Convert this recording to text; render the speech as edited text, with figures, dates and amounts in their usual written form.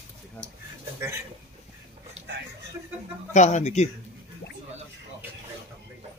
Kha ha niki.